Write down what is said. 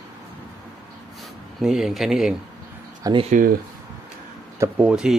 นี่เองแค่นี้เอง อันนี้คือ ตะปูที่